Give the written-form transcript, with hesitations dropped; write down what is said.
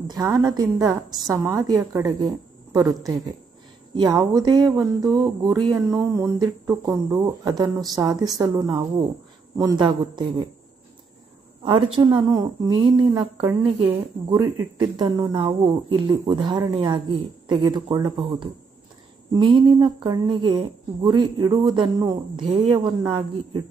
ಧ್ಯಾನದಿಂದ ಸಮಾಧಿಯ ಕಡೆಗೆ ಬರುತ್ತೇವೆ. ಯಾವುದೇ ಒಂದು ಗುರಿಯನ್ನು ಮುಂದಿಟ್ಟುಕೊಂಡು ಅದನ್ನು ಸಾಧಿಸಲು ನಾವು ಮುಂದಾಗುತ್ತೇವೆ. ಅರ್ಜುನನು ಮೀನಿನ ಕಣ್ಣಿಗೆ ಗುರಿ ಇಟ್ಟಿದ್ದನ್ನು ನಾವು ಇಲ್ಲಿ ಉದಾಹರಣೆಯಾಗಿ ತೆಗೆದುಕೊಳ್ಳಬಹುದು. ಮೀನಿನ ಕಣ್ಣಿಗೆ ಗುರಿ ಇಡುವುದನ್ನು ಧ್ಯೇಯವನ್ನಾಗಿ.